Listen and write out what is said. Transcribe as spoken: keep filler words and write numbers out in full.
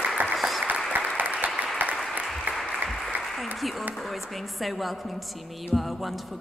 Thank you all for always being so welcoming to me. You are a wonderful